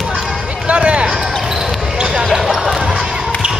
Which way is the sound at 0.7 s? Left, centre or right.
Right.